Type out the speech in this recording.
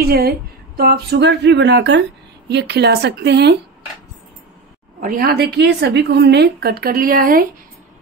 है तो आप शुगर फ्री बनाकर ये खिला सकते हैं। और यहाँ देखिए सभी को हमने कट कर लिया है।